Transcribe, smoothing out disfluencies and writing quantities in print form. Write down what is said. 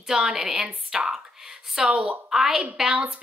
Done and in stock. So I bounce